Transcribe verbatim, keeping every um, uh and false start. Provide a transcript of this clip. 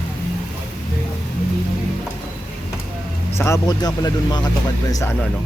Saka bukod nga pala doon mga katok and friends sa ano ano,